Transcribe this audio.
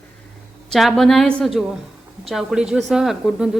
ચા બનાવે છે, જુઓ, ચા ઉકળી ગયો છે. આ ગોળનું દૂધ.